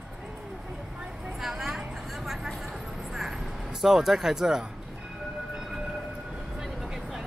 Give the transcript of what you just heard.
好啦，反正 WiFi 是很多不是啊。是啊，我在开这了。所以你们可以出来。